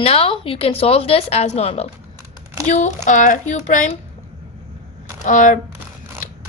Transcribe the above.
Now you can solve this as normal. U R U prime R.